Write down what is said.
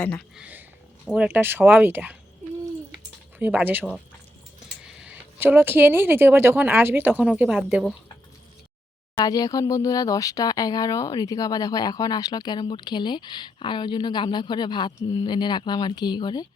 না, ওর একটা স্বভাব এটা, খুবই বাজে স্বভাব। চলো খেয়ে নিই, ঋতিকা আবার যখন আসবে তখন ওকে ভাত দেবো। আজ এখন বন্ধুরা 10টা 11। ঋতিকা আবার দেখো এখন আসলো ক্যারম বোর্ড খেলে, আর ওর জন্য গামলা করে ভাত এনে রাখলাম আর কি করে।